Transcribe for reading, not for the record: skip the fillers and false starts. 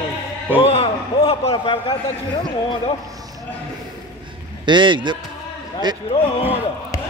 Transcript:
Porra, porra, para, o cara tá tirando onda, ó. Ei, o cara tirou onda.